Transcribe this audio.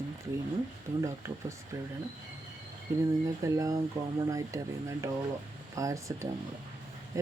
Cream, ഇതും doctor prescribed ആണ്. പിന്നെ നിങ്ങൾക്കെല്ലാം കോമൺ ആയിട്ട് അറിയുന്ന ഡോളോ, പാരസെറ്റമോൾ.